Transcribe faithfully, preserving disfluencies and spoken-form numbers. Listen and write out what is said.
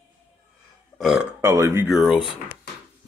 Uh, I love you girls.